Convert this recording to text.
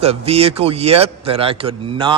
The vehicle yet that I could not.